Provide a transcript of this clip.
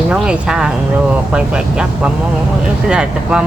น้องไอ้ช่างโลกไปจับปลาหมอเอ๊ะได้แต่ปลา